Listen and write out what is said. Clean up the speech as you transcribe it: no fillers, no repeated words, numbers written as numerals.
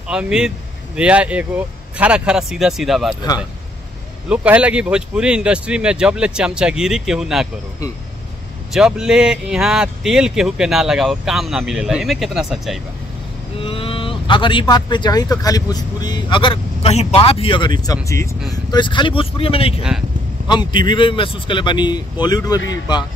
अमित भैया, एगो खरा खरा सीधा सीधा बात बताई। लोग कहे लगी भोजपुरी इंडस्ट्री में जब ले चमचागिरी केहू ना करो, जब ले यहाँ तेल केहू के ना लगाओ, काम ना मिलेला। एमे कितना सच्चाई बा? अगर ये बात पे जाई तो खाली भोजपुरी अगर कहीं बा भी अगर ये सब चीज तो इस खाली भोजपुरी में नहीं है। हम टीवी में भी महसूस कर बानी, बॉलीवुड में भी बा।